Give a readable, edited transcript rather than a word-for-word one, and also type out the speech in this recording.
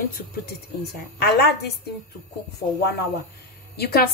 To put it inside. Allow this thing to cook for 1 hour. You can.